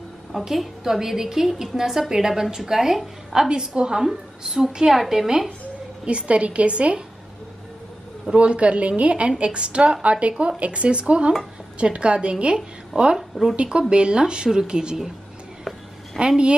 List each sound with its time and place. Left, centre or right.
0.3 s a woman's voice: centre
3.3 s a woman's voice: right
6.0 s a woman's voice: right
8.3 s a woman's voice: right
16.2 s speech: right